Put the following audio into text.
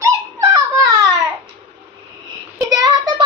বাবার নিজের হাতে।